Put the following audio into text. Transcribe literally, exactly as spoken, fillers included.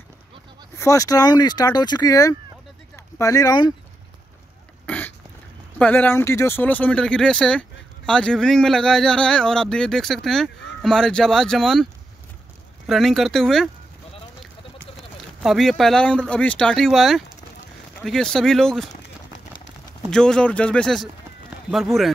First round start हो चुकी है। पहली राउंड पहले राउंड की जो सोलह सौ मीटर की रेस है आज इवनिंग में लगाया जा रहा है। और आप ये देख सकते हैं हमारे जाबाज जवान रनिंग करते हुए। अभी ये पहला राउंड अभी स्टार्ट ही हुआ है। देखिए सभी लोग जोश और जज्बे से भरपूर हैं।